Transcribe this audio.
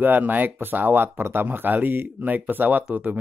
Naik pesawat pertama kali naik pesawat tuh.